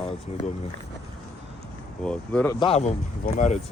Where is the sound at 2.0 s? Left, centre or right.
Centre.